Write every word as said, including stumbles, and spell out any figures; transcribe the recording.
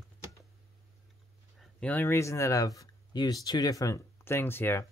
The only reason that I've used two different things here.